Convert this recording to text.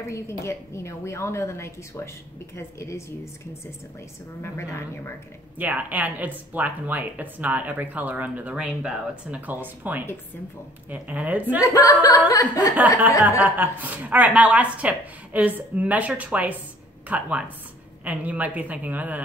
You can get, you know, we all know the Nike swoosh because it is used consistently. So remember that in your marketing. Yeah, and it's black and white. It's not every color under the rainbow. It's Nicole's point. It's simple. And it's simple. All right, my last tip is measure twice, cut once. And you might be thinking, oh,